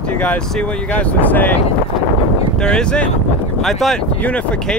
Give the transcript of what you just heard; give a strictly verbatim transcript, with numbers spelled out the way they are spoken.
To you guys, see what you guys would say. There isn't? I thought unification.